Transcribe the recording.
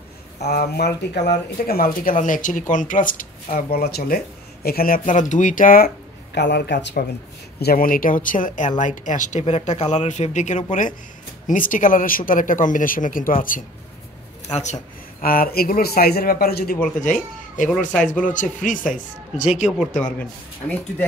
Multi colour, এটাকে multi colour না, actually contrast বলা চলে। এখানে আপনারা দুইটা কালার কাজ পাবেন। যেমন এটা হচ্ছে লাইট অ্যাশ টাইপের একটা কালারের ফেব্রিকের উপরে মিষ্টি কালারের সুতার একটা কম্বিনেশনও কিন্তু আছে। আচ্ছা, আর এগুলোর সাইজের ব্যাপারে যদি বলতে যাই, এগুলোর সাইজগুলো হচ্ছে ফ্রি সাইজ, যে কেউ পড়তে পারবেন। আমি একটু।